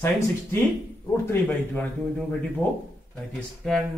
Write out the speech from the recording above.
Sin 60 root 3 by 2 ആണ്. 2 2 വെട്ടിപ്പോവും. That is 10.